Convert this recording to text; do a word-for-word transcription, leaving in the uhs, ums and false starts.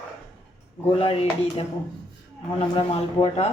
গোলা রেডি। দেখো, এখন আমরা মালপোয়াটা।